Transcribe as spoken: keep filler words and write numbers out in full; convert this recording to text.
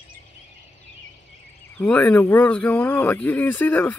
What in the world is going on? Like, you didn't even see that before.